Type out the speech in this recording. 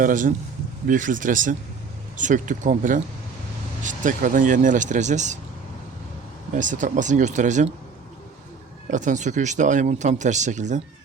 Aracın büyük filtresi. Söktük komple. Şimdi tekrardan yerine yerleştireceğiz. Ben size takmasını göstereceğim. Zaten sökülüşü de aynı bunun tam tersi şekilde.